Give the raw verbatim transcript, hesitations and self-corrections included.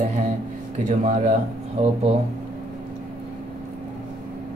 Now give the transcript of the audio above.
हैं कि जो हमारा ओप्पो।